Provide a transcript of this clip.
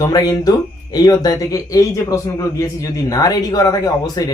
তোমরা কিন্তু এই অধ্যায় থেকে এই যে প্রশ্নগুলো দিয়েছি যদি না রেডি করা থাকে অবশ্যই।